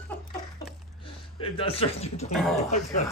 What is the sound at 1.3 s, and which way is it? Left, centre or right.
Speech, centre.